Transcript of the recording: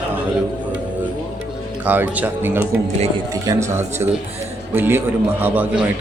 ആ ഒരു കാഴ്ച നിങ്ങൾക്ക് മുമ്പിലേക്ക് എത്തിക്കാൻ സാധിച്ചത് വലിയ ഒരു മഹാഭാഗ്യമായിട്ട്.